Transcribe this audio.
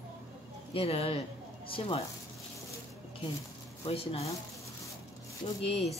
얘를 심어요. 이렇게 보이시나요? 여기.